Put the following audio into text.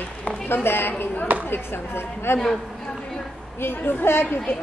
Come back and you can pick something. You come back, you get.